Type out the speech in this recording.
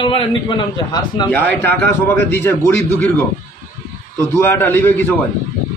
এমনি কি নাম হার্স নাম। ইয়াই টাকা সবাইকে দিছে গরিব দুঃখীর গো, তো 2000 টাকা লিবে কি সবাই?